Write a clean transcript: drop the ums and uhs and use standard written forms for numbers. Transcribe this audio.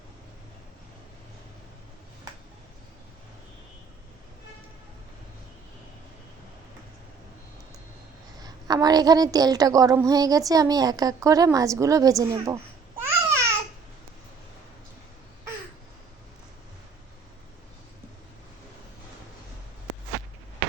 আমার এখানে তেলটা গরম হয়ে গেছে, আমি এক এক করে মাছগুলো ভেজে নেব।